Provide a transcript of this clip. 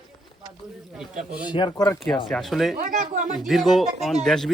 Share করার কি আছে আসলে, দীর্ঘ দেশ।